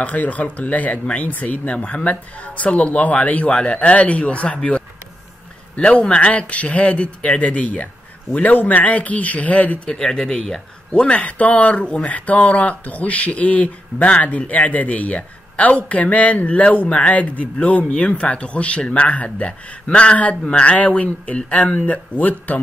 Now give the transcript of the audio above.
خير خلق الله أجمعين سيدنا محمد صلى الله عليه وعلى آله وصحبه. لو معاك شهادة إعدادية ولو معاكي شهادة الإعدادية ومحتار ومحتارة تخش إيه بعد الإعدادية، أو كمان لو معاك دبلوم ينفع تخش المعهد ده، معهد معاون الأمن والتمريض.